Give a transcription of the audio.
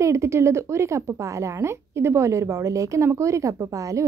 എടുത്തിട്ടുള്ളത് ഒരു കപ്പ് പാലാണ്. ഇതുപോലൊരു ബൗളിലേക്ക് നമുക്ക് ഒരു കപ്പ് പാൽ.